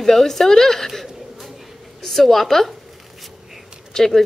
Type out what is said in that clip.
Soda, Sawapa, Jiggly.